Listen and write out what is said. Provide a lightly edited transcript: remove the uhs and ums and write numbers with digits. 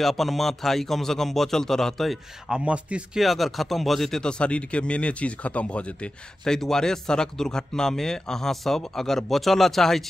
अपन माथा ई कमसँ कम बचल तऽ रहतै, आ मस्तिष्के अगर खतम भऽ जेतै तऽ शरीरके मेने चीज खतम भऽ जेतै। ताहि दुआरे सड़क दुर्घटनामे अहाँ सब अगर बचऽ लए चाहै छी।